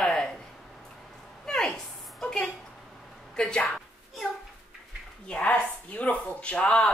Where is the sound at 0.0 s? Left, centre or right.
Centre.